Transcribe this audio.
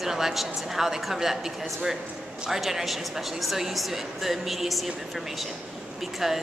And elections and how they cover that, because our generation especially, is so used to the immediacy of information because.